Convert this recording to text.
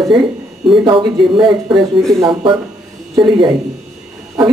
से नेताओं की जेब में एक्सप्रेसवे के नाम पर चली जाएगी।